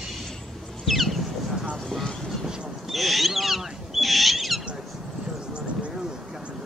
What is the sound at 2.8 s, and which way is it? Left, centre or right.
Owl, centre.